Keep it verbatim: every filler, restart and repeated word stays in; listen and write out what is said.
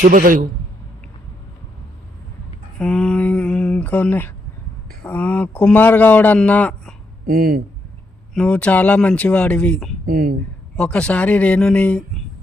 చూపెడతా. ఇంకొన్ని ఆ, కుమార్ గౌడ్ అన్న, ఉమ్, నువ్వు చాలా మంచివాడివి. ఉమ్. ఒకసారి రేణుని.